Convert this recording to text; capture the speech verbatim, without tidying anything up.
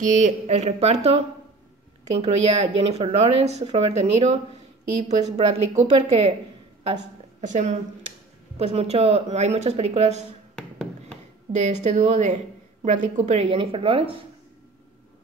Aquí el reparto, que incluye a Jennifer Lawrence, Robert De Niro y pues Bradley Cooper, que hace pues mucho, hay muchas películas de este dúo de Bradley Cooper y Jennifer Lawrence.